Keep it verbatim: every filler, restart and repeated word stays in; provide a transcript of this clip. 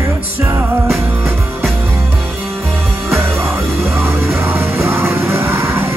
Future.